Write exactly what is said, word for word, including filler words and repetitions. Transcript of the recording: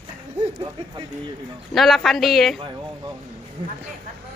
ทำดีอยู่พี่น้อง นอนรับฟันดีเลย ไปห้องน้อง